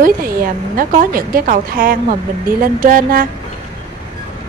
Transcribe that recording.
Thì nó có những cái cầu thang mà mình đi lên trên ha.